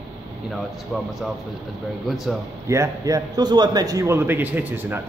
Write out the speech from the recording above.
You know, I describe myself as very good. So yeah. It's also worth mentioning you're one of the biggest hitters in that.